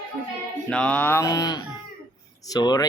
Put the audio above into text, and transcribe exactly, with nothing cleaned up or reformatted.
น้อง สุร